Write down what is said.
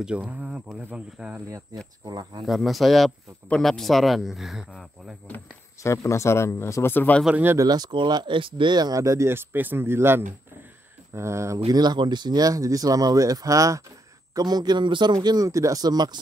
Ah, boleh Bang, kita lihat-lihat sekolahan. Karena saya penasaran. Ah, boleh, boleh. Saya penasaran. Nah, Sobat Survivor, ini adalah sekolah SD yang ada di SP9. Nah, beginilah kondisinya. Jadi selama WFH kemungkinan besar mungkin tidak.